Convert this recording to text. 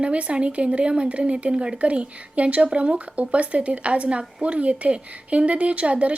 फडणवीस आणि केंद्रीय मंत्री नितीन गडकरी यांच्या प्रमुख उपस्थितीत आज नागपूर येथे हिंद दी चादर.